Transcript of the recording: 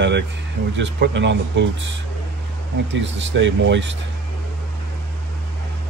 And we're just putting it on the boots. I want these to stay moist.